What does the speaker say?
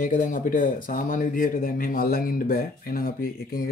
මේක දැන් අපිට සාමාන්‍ය විදිහට දැන් මෙහෙම අල්ලන් ඉන්න බෑ. එහෙනම් අපි එකින් එක.